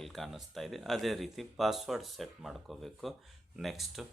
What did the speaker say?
ಕಾಣಿಸ್ತಾ ಇದೆ. ಅದೇ ರೀತಿ ಪಾಸ್ವರ್ಡ್ ಸೆಟ್ ಮಾಡ್ಕೋಬೇಕು. ನೆಕ್ಸ್ಟು.